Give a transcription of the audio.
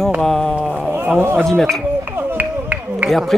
À 10 mètres. Et après,